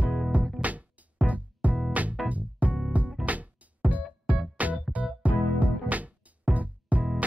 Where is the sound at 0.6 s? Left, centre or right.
Right.